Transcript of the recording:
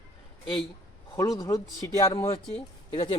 এই হলুদ হলুদ ছিটে আরম্ভ হচ্ছে, এটা হচ্ছে।